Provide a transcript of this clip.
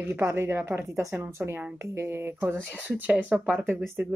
Vi parli della partita se non so neanche cosa sia successo, a parte queste due.